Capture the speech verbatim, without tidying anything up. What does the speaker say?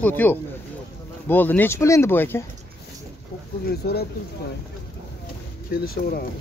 Xud yo'q. Bo'ldi. Nechi pul endi bu, aka? To'qqiz ming so'rab turibman. Kelishaveramiz.